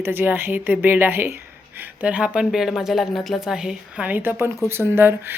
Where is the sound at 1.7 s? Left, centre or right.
Right.